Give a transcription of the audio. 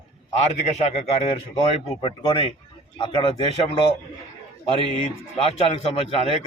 ఆర్థిక శాఖ కార్యదర్శి ఒకవైపు పెట్టుకొని అక్కడ దేశంలో మరి ఈ రాష్ట్రానికి సంబంధించిన అనేక.